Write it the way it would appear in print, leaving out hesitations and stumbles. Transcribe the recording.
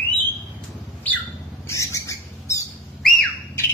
(no speech)